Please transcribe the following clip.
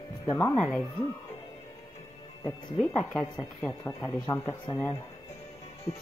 Tu demandes à la vie d'activer ta quête sacrée à toi, ta légende personnelle. Et tu